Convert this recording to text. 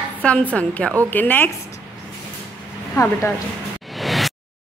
सम संख्या। Okay, next. हाँ बेटा आ जाओ।